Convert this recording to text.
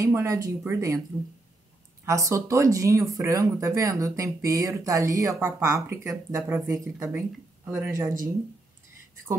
Molhadinho por dentro. Assou todinho o frango, tá vendo? O tempero tá ali, ó, com a páprica. Dá pra ver que ele tá bem alaranjadinho. Ficou